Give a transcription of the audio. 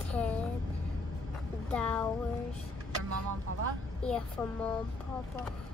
$10. For Mama and Papa? Yeah, for Mom and Papa.